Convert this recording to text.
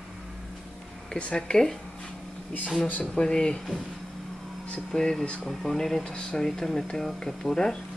Que saqué, y si no se puede descomponer, entonces ahorita me tengo que apurar.